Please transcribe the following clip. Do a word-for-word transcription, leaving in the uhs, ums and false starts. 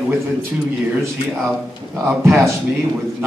Within two years, he out, outpassed me with.